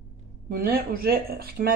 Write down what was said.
Buni уже Hikmat.